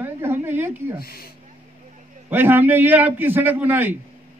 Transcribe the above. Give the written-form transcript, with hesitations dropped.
कि हमने ये किया, भाई हमने ये आपकी सड़क बनाई।